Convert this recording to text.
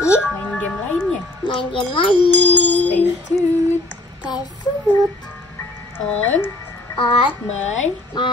Main game lainnya. Main game lain. Stay tuned. Stay tuned on my.